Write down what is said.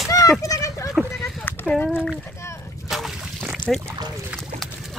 Hey.